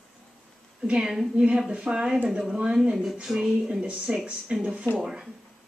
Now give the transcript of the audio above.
Again, you have the 5 and the 1 and the 3 and the 6 and the 4.